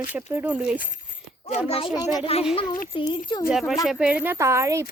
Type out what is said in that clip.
ഷെപ്പേർഡും ഉണ്ട് guys. German ഷെപ്പേർഡിനെ താഴെ.